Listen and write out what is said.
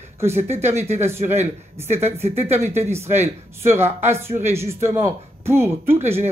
Que cette éternité d'Israël, cette éternité d'Israël sera assurée justement pour toutes les générations.